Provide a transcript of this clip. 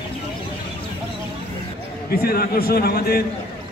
বিশেষ আকর্ষণ আমাদের।